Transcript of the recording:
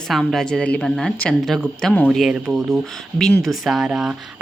ಸಾಮ್ರಾಜ್ಯದಲ್ಲಿ ಬಂದ ಚಂದ್ರಗುಪ್ತ ಮೌರ್ಯ ಇರ್ಬೋದು, ಬಿಂದುಸಾರ.